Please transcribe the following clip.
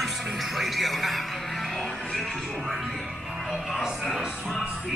Absolute Radio app, on digital radio, or ask your smart speaker.